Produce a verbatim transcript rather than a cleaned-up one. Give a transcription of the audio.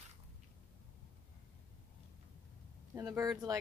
And the birds like